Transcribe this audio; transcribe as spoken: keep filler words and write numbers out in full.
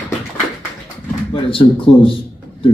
But it's a close.